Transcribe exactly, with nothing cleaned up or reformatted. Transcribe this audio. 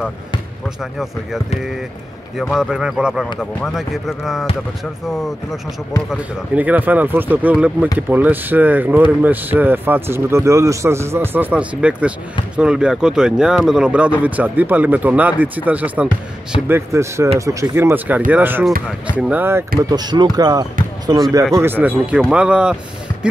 Πώς θα νιώθω, γιατί η ομάδα περιμένει πολλά πράγματα από μένα και πρέπει να ανταπεξέλθω τουλάχιστον όσο μπορώ καλύτερα. Είναι και ένα Final Four στο οποίο βλέπουμε και πολλές γνώριμες φάτσες με τον Τεόντος, ήσασταν συμπαίκτες στον Ολυμπιακό το εννιά, με τον Ομπράντοβιτς αντίπαλοι, με τον Άντιτς ήσασταν συμπαίκτες στο ξεκίνημα της καριέρας σου Ναι, ναι, στην ΑΕΚ. στην ΑΕΚ, με τον Σλούκα στον Ολυμπιακό και στην εθνική ομάδα. Τι